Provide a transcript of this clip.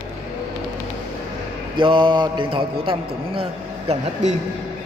Do điện thoại của Tâm cũng gần hết pin.